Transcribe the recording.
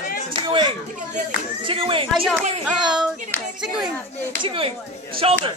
Chicken wing. Chicken wing. I know. Uh-oh. Chicken wing. Chicken wing. Shoulder.